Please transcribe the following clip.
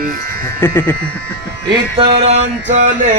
इतरांचा.